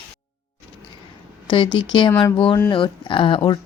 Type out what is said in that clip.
তো এদিকে আমার বোন ওর।